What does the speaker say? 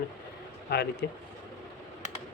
આ રીતે.